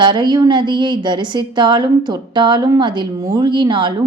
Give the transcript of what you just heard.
சரயு நதியை தரிசித்தாலும் தொட்டாலும் அதில் மூழ்கினாலும்.